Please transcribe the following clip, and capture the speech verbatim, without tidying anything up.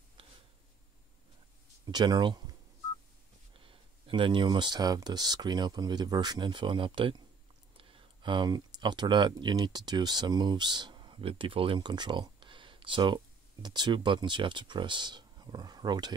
General, and then you must have the screen open with the version info and update. Um, after that, you need to do some moves with the volume control. So the two buttons you have to press or rotate.